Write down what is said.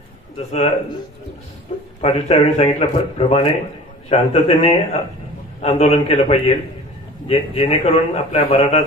जसं पाटील साहेबांनी सांगितल्याप्रमाणे शांततेने आंदोलन केलं पाहिजे, जेणेकरून आपल्या मराठा.